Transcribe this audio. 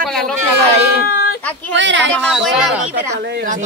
Aquí se siente más buena vibra.